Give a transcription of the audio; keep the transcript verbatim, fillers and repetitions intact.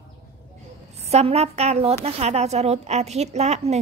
สำหรับการรดนะคะ เราจะรดอาทิตย์ละ